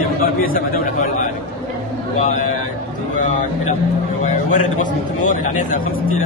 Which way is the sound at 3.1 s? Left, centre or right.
Left.